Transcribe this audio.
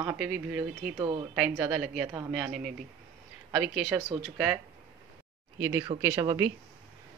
वहाँ पे भी भीड़ हुई थी तो टाइम ज़्यादा लग गया था हमें आने में भी। अभी केशव सो चुका है, ये देखो केशव अभी।